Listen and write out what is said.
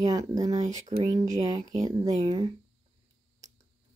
Got the nice green jacket there.